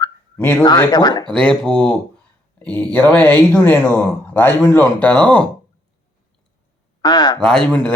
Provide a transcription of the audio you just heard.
మీరు రేపు 25 నేను రాజమండ్రిలో ఉంటాను. రాజమండ్రి.